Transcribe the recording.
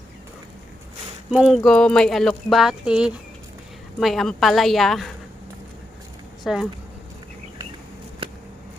Munggo, may alukbati, may ampalaya. So,